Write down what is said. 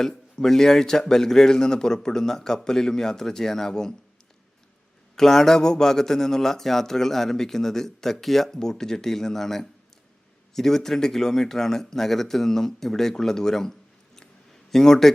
വെള്ളിയാഴ്ച ബെൽഗ്രേഡിൽ നിന്ന് പുറപ്പെടുന്ന കപ്പലിലും യാത്ര ചെയ്യാനാവും. ക്ലാഡാവോ ഭാഗത്ത് നിന്നുള്ള യാത്രകൾ ആരംഭിക്കുന്നത് തക്കിയ ബോട്ട് ജെട്ടിയിൽ നിന്നാണ്. 22 കിലോമീറ്ററാണ് നഗരത്തിൽ നിന്നും ഇവിടേക്കുള്ള ദൂരം. ഇങ്ങോട്ടേക്ക്.